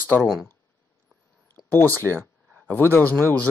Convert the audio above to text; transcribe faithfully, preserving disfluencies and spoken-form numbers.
Сторон. После вы должны уже